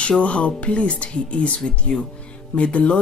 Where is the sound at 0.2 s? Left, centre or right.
Left.